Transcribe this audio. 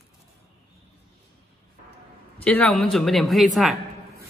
接下来我们准备点配菜。